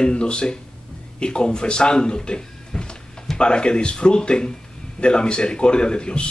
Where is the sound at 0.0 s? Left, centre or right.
Left.